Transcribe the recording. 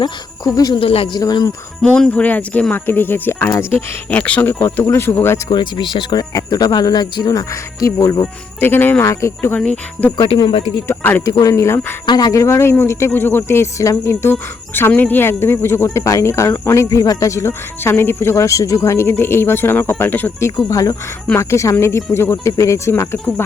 খুবই সুন্দর লাগছিল, মানে মন ভরে আজকে মাকে দেখেছি। আর আজকে একসঙ্গে কতগুলো শুভ কাজ করেছি, বিশ্বাস করে এতটা ভালো লাগছিল না কি বলবো। তো এখানে আমি মাকে একটুখানি ধূপকাঠি মোমবাতি দিয়ে একটু আরতি করে নিলাম। আর আগের বারও এই মন্দিরটায় পুজো করতে এসেছিলাম, কিন্তু সামনে দিয়ে একদমই পুজো করতে পারিনি, কারণ অনেক ভিড়ভাট্টা ছিল, সামনে দিয়ে পুজো করার সুযোগ হয়নি। কিন্তু এই বছর আমার কপালটা সত্যিই খুব ভালো, মাকে সামনে দিয়ে পুজো করতে পেরেছি, মাকে খুব।